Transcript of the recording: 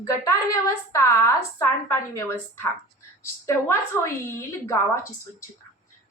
गटार व्यवस्था, सांडपाणी व्यवस्था, तेव्हाच होईल गावाची स्वच्छता.